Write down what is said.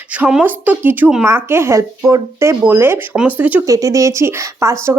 সমস্ত কিছু মাকে হেল্প করতে বলে সমস্ত কিছু কেটে দিয়েছি। 5 রকম।